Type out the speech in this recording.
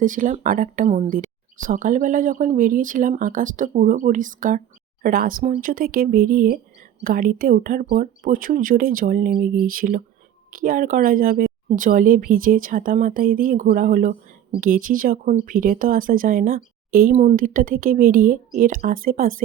এসেছিলাম আর একটা মন্দির। সকালবেলা যখন বেরিয়েছিলাম আকাশ তো পুরো পরিষ্কার। রাসমঞ্চ থেকে বেরিয়ে গাড়িতে ওঠার পর প্রচুর জোরে জল নেমে গিয়েছিল। কি আর করা যাবে, জলে ভিজে ছাতা মাথায় দিয়ে ঘোরা হলো। গেছি যখন ফিরে তো আসা যায় না। এই মন্দিরটা থেকে বেরিয়ে এর আশেপাশে।